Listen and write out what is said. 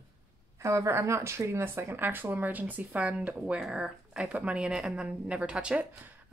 However, I'm not treating this like an actual emergency fund where I put money in it and then never touch it.